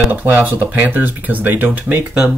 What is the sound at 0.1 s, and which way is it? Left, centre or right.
Speech, right.